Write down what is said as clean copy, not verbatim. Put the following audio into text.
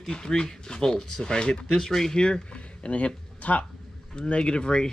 53 volts. If I hit this right here and I hit top negative right